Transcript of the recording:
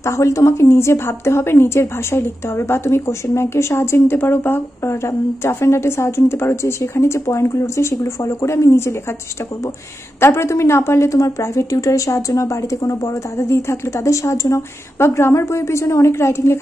তাহলে তোমাকে নিজে ভাবতে হবে, নিজের ভাষায় লিখতে হবে, বা তুমি কোশ্চেন ব্যাংকের সাহায্য নিতে পারো বা টাফ অ্যান্ড আর্টের সাহায্য নিতে পারো, যে সেখানে যে পয়েন্টগুলো রয়েছে সেগুলো ফলো করে আমি নিজে লেখার চেষ্টা করব। তারপরে তুমি না পারলে তোমার প্রাইভেট টিউটারের সাহায্য নাও, বাড়িতে কোনো বড় দাদা দিদি থাকলে তাদের সাহায্য নাও, বা গ্রামার বইয়ের পেছনে অনেক রাইটিং লেখা।